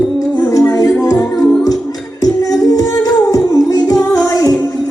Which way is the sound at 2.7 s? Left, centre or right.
Left.